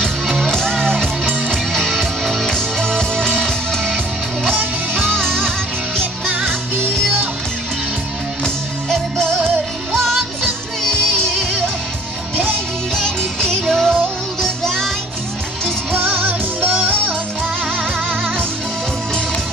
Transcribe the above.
Working hard to get my fill. Everybody wants a thrill. Paying anything to roll the dice. Just one more time.